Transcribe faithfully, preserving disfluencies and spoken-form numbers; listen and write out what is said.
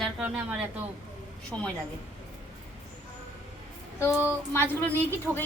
যার কারণে আমার এত সময় লাগে। তো মাছগুলো নিয়ে কি ঠকে।